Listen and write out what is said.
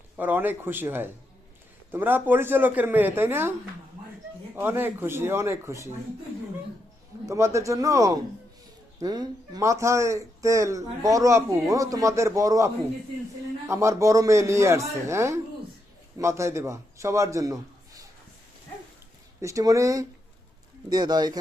ওরা অনেক খুশি হয়। তোমরা পরিচালকের মেয়ে, তাই না? অনেক খুশি, অনেক খুশি তোমাদের জন্য। মাথায় তেল বড় আপু, ও তোমাদের বড় আপু, আমার বড় মেয়ে নিয়ে আসছে। হ্যাঁ, মাথায় দেবা সবার জন্য। মিষ্টিমণি দিয়ে দাও এখানে।